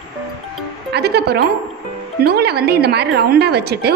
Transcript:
அதுக்கப்புறம் நூலை வந்து இந்த மாதிரி ரவுண்டாக வச்சுட்டு